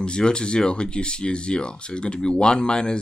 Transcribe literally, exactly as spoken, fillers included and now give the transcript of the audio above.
zero to zero, which gives you zero. So it's going to be one minus